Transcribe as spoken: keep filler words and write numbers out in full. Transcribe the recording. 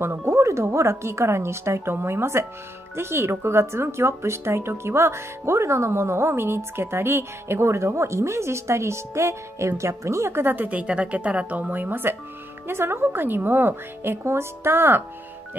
このゴールドをラッキーカラーにしたいと思います。ぜひろくがつ運気をアップしたいときは、ゴールドのものを身につけたり、ゴールドをイメージしたりして、運気アップに役立てていただけたらと思います。で、その他にも、こうした